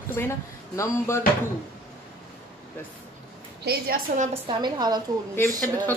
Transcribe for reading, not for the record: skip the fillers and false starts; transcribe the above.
مكتوب هنا number 2 بس. هي دي أصلا أنا بستعملها على طول. هي بتحب تحط.